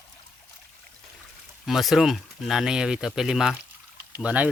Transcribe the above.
Mushroom નાની એવી તપેલીમાં બનાવી.